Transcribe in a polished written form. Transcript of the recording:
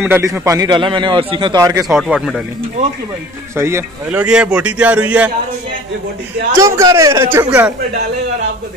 डाली, इसमें पानी डाला मैंने और सीखें उतार के हॉट वाटर में डाली। ओके भाई सही है। लोग ये बोटी तैयार हुई है। चुप कर यार, चुप कर।